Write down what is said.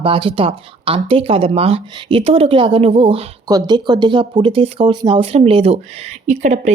బాధ్యత. అంతేకాదమ్మా, ఇంతవరకులాగా నువ్వు కొద్ది కొద్దిగా పూడి తీసుకోవాల్సిన అవసరం లేదు. ఇక్కడ.